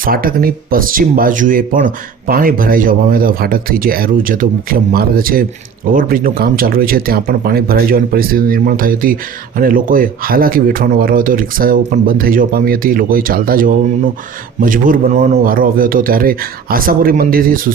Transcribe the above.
ફાટકની પશ્ચિમ બાજુએ પણ પાણી ભરાઈ જવા પામ્યા હતા. ફાટકથી જે એરુ જતો મુખ્ય માર્ગ છે, ઓવરબ્રિજનું કામ ચાલુ રહ્યું છે, ત્યાં પણ પાણી ભરાઈ જવાની પરિસ્થિતિનું નિર્માણ થઈ હતી અને લોકોએ હાલાકી વેઠવાનો વારો હતો. રિક્ષાઓ પણ બંધ થઈ જવા પામી હતી. લોકોએ ચાલતા જવાનો મજબૂર બનવાનો વારો આવ્યો હતો. ત્યારે આશાપુરી મંદિરથી